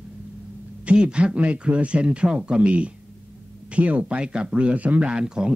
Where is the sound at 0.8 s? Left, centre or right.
Centre.